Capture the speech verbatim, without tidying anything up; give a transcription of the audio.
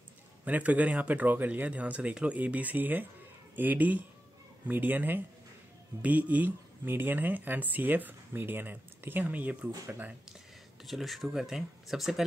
मैंने फिगर यहाँ पे ड्रॉ कर लिया, ध्यान से देख लो। A B C है, A D median है, B E median है and C F median है। ठीक है, हमें ये प्रूफ करना है। तो चलो शुरू करते हैं। सबसे पहले।